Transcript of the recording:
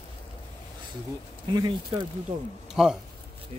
すごい。この辺一帯ずっとあるの？はい。